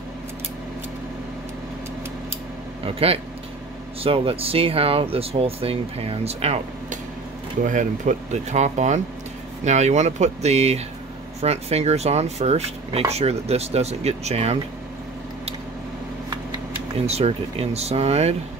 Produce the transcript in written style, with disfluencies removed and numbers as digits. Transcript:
Okay, so let's see how this whole thing pans out. Go ahead and put the top on. Now you want to put the front fingers on first. Make sure that this doesn't get jammed. Insert it inside.